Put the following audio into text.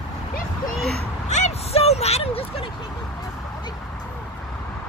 This please. I'm so mad. I'm just gonna kick this dead body.